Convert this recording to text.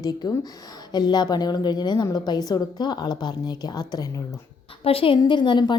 ഇരിക്കും. എല്ലാ പണികളും കഴിഞ്ഞിട്ടുണ്ടെങ്കിൽ നമ്മൾ പൈസ കൊടുക്കുക, ആളെ പറഞ്ഞേക്കുക, അത്ര തന്നെ ഉള്ളൂ. പക്ഷേ എന്നിരുന്നാലും.